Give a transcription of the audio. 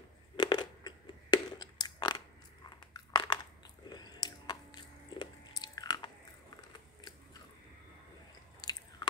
(no speech)